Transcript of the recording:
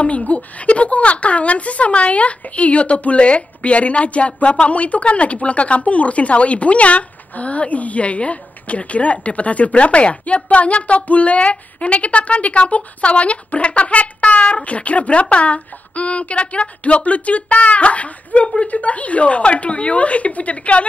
Minggu. Ibu kok nggak kangen sih sama ayah? Iyo toh bule, biarin aja. Bapakmu itu kan lagi pulang ke kampung ngurusin sawah ibunya. Oh iya ya. Kira-kira dapat hasil berapa ya? Ya banyak toh bule. Nenek kita kan di kampung sawahnya berhektar-hektar. Kira-kira berapa? Kira-kira 20 juta. Hah? 20 juta? Iya. Aduh, yuk, ibu jadi kangen.